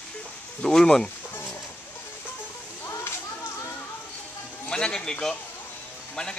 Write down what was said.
Duol man. Mana kag ligo? Mana.